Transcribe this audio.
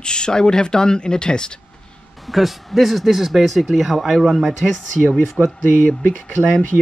Which I would have done in a test. Because this is basically how I run my tests here. We've got the big clamp here.